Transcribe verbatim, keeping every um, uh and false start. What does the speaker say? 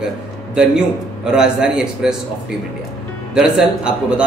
The new Rajdhani Express of Team India. दरअसल आपको बता।